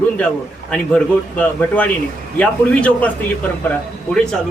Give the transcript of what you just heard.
द्यावं आणि भटवाडीने यापूर्वी जोपासलेली परंपरा पुढे चालू.